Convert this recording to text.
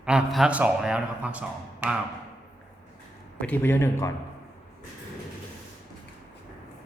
อ่ะภาค2แล้วนะครับภาค2อ้าว ไปที่ player 1ก่อน